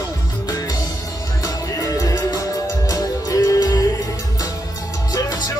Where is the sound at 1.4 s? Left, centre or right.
Left.